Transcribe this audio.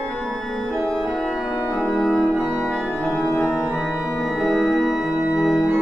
(no speech)